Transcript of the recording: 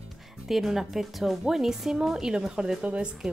Tiene un aspecto buenísimo y lo mejor de todo es que